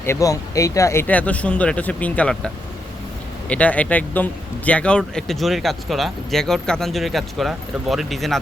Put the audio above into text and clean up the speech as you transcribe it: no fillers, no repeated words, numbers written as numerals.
এবং এটা এত সুন্দর, এটা হচ্ছে পিঙ্ক কালারটা। এটা একদম জ্যাকআউট একটা জরির কাজ করা, জ্যাকআউট কাতান জরির কাজ করা। এটা বডির ডিজাইন।